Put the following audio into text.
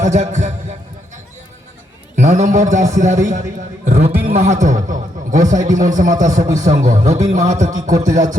যাক, 9 নম্বর জার্সিধারী রবিন মাহাতো, গোসাইডি মনসামাতা সবুজ সংঘ। রবিন মাহাতো কি করতে যাচ্ছে?